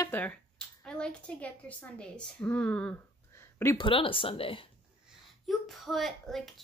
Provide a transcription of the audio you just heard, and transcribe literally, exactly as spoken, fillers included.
Get there? I like to get their sundaes. Mm. What do you put on a sundae? You put like